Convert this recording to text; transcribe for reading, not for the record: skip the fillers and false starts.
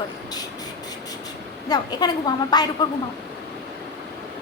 যাও, এখানে ঘুমাও, আমার পায়ের উপর ঘুমাও।